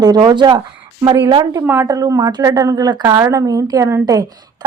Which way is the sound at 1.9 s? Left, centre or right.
Right.